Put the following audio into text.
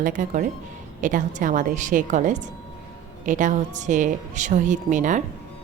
লেখা করে। এটা হচ্ছে আমাদের সে কলেজ। এটা হচ্ছে শহীদ মিনার।